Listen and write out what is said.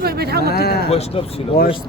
বৈষ্ণব ছিল।